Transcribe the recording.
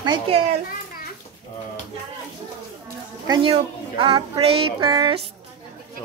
Michael, can you pray first?